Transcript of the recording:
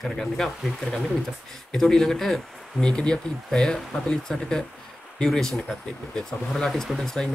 කරගන්න එක, අප්ඩේට් කරගන්න එක විතරයි. එතකොට ඊළඟට මේකෙදි අපි පැය 48ක ඩියුරේෂන් එකක් දෙන්නේ. දැන් සමහර වෙලාවට ස්ටුඩන්ට්ස්ලා.